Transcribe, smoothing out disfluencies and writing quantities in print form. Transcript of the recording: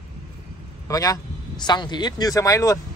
Các bác nhá. Xăng thì ít như xe máy luôn.